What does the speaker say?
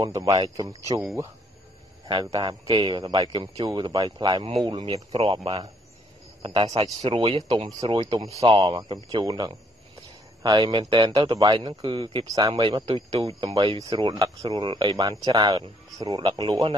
នតបែកគឹមជូហៅតាមគេតបែកគឹមជូតបែកផ្លែមូលមានគ្រាប់បាទប៉ុន្តែសាច់ស្រួយទុំស្រួយទុំសបាទគឹមជូហ្នឹងហើយមែនតែនទៅតបែកហ្នឹងគឺគេផ្សារមេឃមកទូចទូចដើម្បីស្រួលដឹកស្រួលអីបានច្រើនស្រួលដឹកលក់ណា។